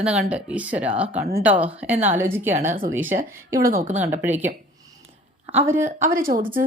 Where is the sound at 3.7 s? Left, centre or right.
Right.